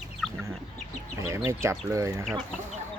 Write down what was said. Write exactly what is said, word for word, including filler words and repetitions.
นะฮะแผลไม่จับเลยนะครับ